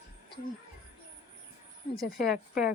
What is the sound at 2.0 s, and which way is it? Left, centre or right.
Speech, left.